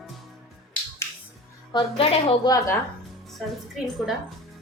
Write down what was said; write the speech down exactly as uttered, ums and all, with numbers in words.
ಹೊರಗಡೆ ಹೋಗುವಾಗ ಸನ್ಸ್ಕ್ರೀನ್ ಕೂಡ.